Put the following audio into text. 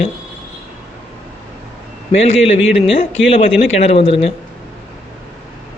மேல்கையில் வீடுங்க. கீழே பார்த்தீங்கன்னா கிணறு வந்துருங்க.